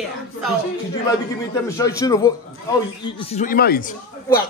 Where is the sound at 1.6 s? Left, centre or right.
Centre.